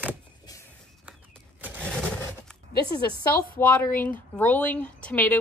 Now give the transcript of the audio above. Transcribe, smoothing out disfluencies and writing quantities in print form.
This is a self-watering rolling tomato